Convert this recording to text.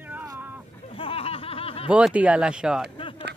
बहुत ही आला शॉट।